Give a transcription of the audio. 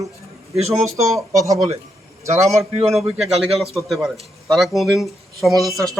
এই সমস্ত কথা বলে যারা আমার প্রিয় নবীকে গালিগালাজ করতে পারে, তারা কোনোদিন সমাজের শ্রেষ্ঠ।